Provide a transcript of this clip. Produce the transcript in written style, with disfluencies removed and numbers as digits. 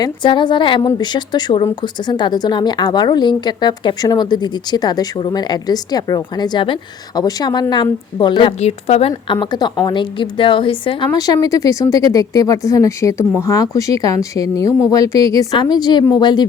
যারা যারা এমন বিশ্বস্ত শোরুম খুঁজতেছেন তাদের জন্য আমি আবারও লিঙ্ক একটা ক্যাপশনের মধ্যে দিয়ে দিচ্ছি তাদের শোরুমের অ্যাড্রেসটি, আপনারা ওখানে যাবেন। অবশ্যই আমার নাম বললে গিফট পাবেন। আমাকে তো অনেক গিফট দেওয়া হয়েছে। আমার স্বামী তো পেছন থেকে দেখতেই পারতেছে না, সে তো মহা খুশি, কারণ সে নিউ মোবাইল পেয়ে গেছে। আমি যে মোবাইল দিয়ে